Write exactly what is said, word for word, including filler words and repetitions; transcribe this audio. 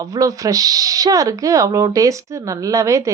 அவ்வளோ ஃப்ரெஷ்ஷாக இருக்குது, அவ்வளோ டேஸ்ட்டு நல்லாவே.